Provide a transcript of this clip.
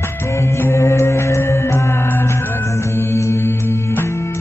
Et Dieu m'a choisi.